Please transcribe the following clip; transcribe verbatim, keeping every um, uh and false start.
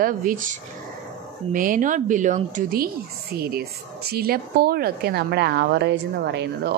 Which may not belong to the series. ചിലപ്പോഴൊക്കെ നമ്മുടെ average എന്ന് പറയുന്നത്.